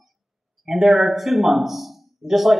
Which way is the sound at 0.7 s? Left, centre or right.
Centre.